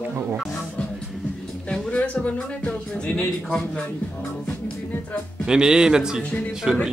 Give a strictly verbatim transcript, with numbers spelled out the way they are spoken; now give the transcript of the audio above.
Oh oh. Deine Mutter ist aber noch nicht da gewesen. Nee, nee, die kommt gleich. Ich bin nicht drauf. Nee, nee, nicht sie. Ich will nur.